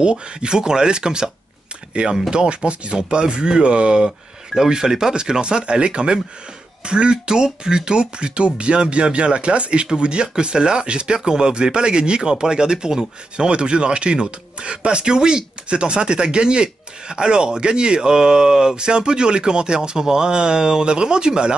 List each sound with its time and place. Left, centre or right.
0.0 s speech: right
4.6 s speech: right
13.5 s speech: right